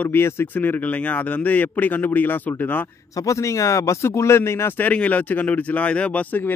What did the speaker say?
BS6ன்னு இருக்கு இல்லைங்க. அது வந்து எப்படி கண்டுபிடிக்கலாம் சொல்லிட்டு தான். சப்போஸ் நீங்கள் பஸ்ஸுக்குள்ளே இருந்தீங்கன்னா ஸ்டேரிங் வீலை வச்சு கண்டுபிடிச்சலாம். இதே பஸ்ஸுக்கு.